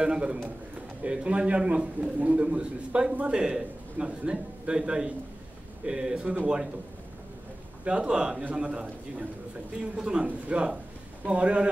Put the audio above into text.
なんかでも、隣にあるものでもですね、スパイクまでがですね、大体、それで終わりと。で、あとは皆さん方自由にやってくださいということなんですが、我々。